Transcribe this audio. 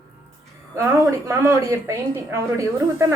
மாமாவுடைய painting, அவருடைய உருவத்தை.